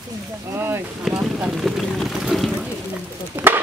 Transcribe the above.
Oi.